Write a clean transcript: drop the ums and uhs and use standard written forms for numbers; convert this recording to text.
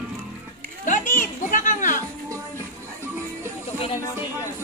Dodi, buka ka nga. Ito pinansin.